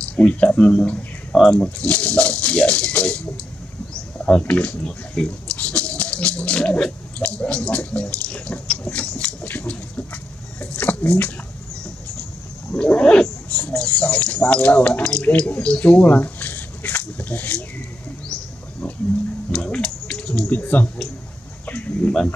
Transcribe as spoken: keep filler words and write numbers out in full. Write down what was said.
គួយចាប់ហើយមកធ្វើដល់យ៉ាទៅអត់ទៀតមកគឺ បានឡើយអញទេទៅជួឡា ពីសោះបាន។